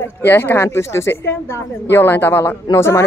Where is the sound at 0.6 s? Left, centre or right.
Left.